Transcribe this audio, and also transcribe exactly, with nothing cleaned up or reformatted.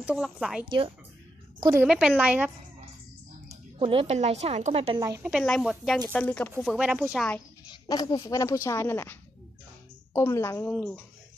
ต้องรักษาอีกเยอะ คนอื่นไม่เป็นไรครับ คนอื่นไม่เป็นไรช่างอ่านก็ไม่เป็นไร ไม่เป็นไรหมดยังจะตะลึงกับครูฝึกว่ายน้ำผู้ชายนั่นคือครูฝึกว่ายน้ำผู้ชายนั่นน่ะ ก้มหลังลงอยู่